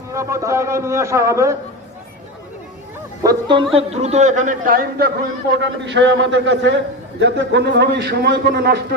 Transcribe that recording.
নিরাপদ জায়গায় নিয়ে আসা হবে অত্যন্ত দ্রুত। এখানে টাইমটা খুব ইম্পর্ট্যান্ট বিষয় আমাদের কাছে, যাতে কোনোভাবেই সময় কোনো নষ্ট।